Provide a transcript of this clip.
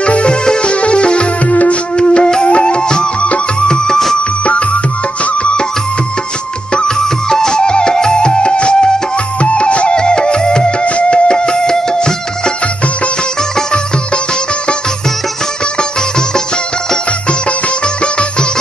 (no speech)